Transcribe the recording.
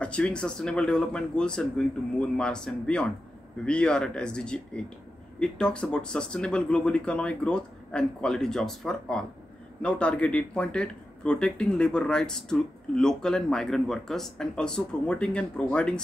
Achieving Sustainable Development Goals and going to Moon, Mars and beyond. We are at SDG 8. It talks about sustainable global economic growth and quality jobs for all. Now target 8.8, protecting labor rights to local and migrant workers and also promoting and providing